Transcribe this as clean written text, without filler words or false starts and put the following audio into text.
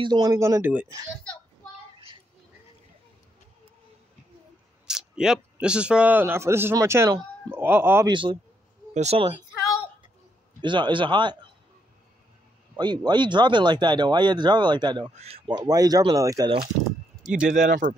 The one who's gonna do it. Yep, this is for my channel. Obviously, it's summer. Is it hot? Why you dropping like that though? Why you have to drop it like that though? Why you dropping it like that though? You did that on purpose.